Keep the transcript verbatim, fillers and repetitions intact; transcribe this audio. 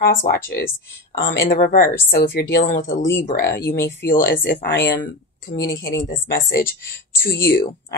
Cross watchers um, in the reverse. So if you're dealing with a Libra, you may feel as if I am communicating this message to you. All